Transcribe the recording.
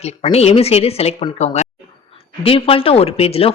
Click பண்ணி EMIS ID select பண்ணிக்கோங்க. டிஃபால்ட்டாக ஒரு பேஜில்.